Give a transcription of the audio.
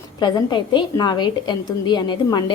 Present అయితే నా wait ఎంత ఉంది అనేది మండే.